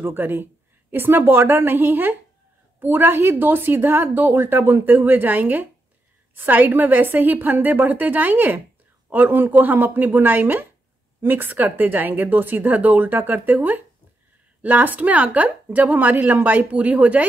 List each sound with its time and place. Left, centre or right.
0.0 s a woman's voice: right